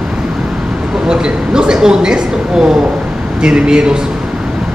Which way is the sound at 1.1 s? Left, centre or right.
Centre.